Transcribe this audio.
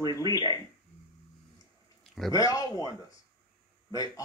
Leading. Yep. They all warned us. They